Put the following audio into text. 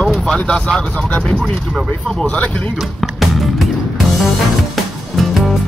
Vale das Águas é um lugar bem bonito, meu, bem famoso. Olha que lindo.